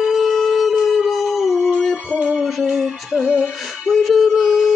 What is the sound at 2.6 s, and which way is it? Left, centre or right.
Music, centre.